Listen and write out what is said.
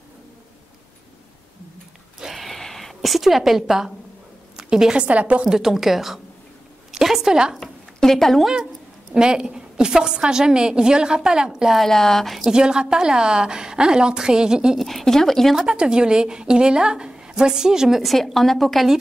Et si tu l'appelles pas, eh bien, il reste à la porte de ton cœur. Il reste là. Il n'est pas loin, mais il forcera jamais. Il violera pas l'entrée. Il viendra pas te violer. Il est là. Voici, c'est en Apocalypse.